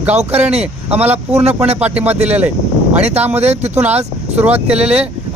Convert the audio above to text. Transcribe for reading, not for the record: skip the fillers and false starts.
गावकऱ्यांनी आम्हाला पूर्णपणे पाठिंबा दिलेला आहे आणि त्यामध्ये तिथून आज सुरुवात केलेली आहे.